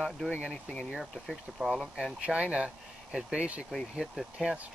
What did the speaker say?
Not doing anything in Europe to fix the problem, and China has basically hit the 10th.